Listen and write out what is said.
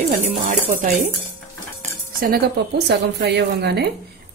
ఇవన్నీ మాడిపోతాయి. శనగపప్పు సగం ఫ్రై అవ్వగానే